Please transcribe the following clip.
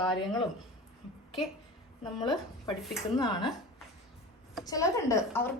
കാര്യങ്ങളും ഒക്കെ നമ്മൾ പഠിപ്പിക്കുന്നതാണ്. ചിലരുണ്ട്, അവർക്ക്.